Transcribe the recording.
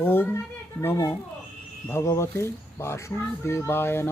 ওম নমো ভগবতে বাসুদেবায়।